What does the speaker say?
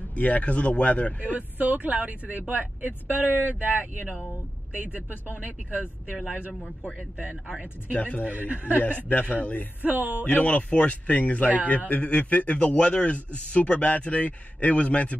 Yeah, because of the weather. It was so cloudy today, but it's better that, you know, they did postpone it because their lives are more important than our entertainment. Definitely. Yes, definitely. So you don't want to force things. Like if the weather is super bad today, it was meant to.